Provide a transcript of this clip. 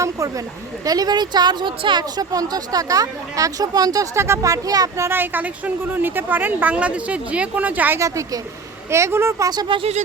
করবেন। Delivery charge হচ্ছে 150 টাকা। 150 টাকা পাঠিয়ে আপনারা এই কালেকশনগুলো নিতে পারেন বাংলাদেশের যে কোনো জায়গা থেকে। এগুলোর পাশাপাশি যদি